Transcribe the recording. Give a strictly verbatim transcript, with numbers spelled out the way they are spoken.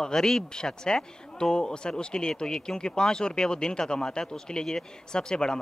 गरीब शख्स है तो सर उसके लिए तो ये, क्योंकि पाँच सौ रुपये वो दिन का कमाता है, तो उसके लिए ये सबसे बड़ा।